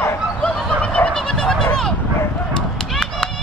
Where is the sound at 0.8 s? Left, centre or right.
Left.